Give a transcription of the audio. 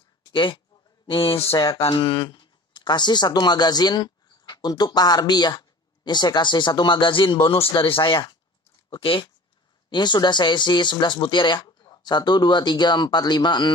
Oke, ini saya akan kasih satu magazin untuk Pak Harbi ya. Ini saya kasih satu magazin bonus dari saya. Oke, ini sudah saya isi 11 butir ya. 1, 2, 3, 4, 5,